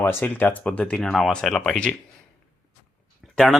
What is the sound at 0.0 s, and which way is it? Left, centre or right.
Speech, left.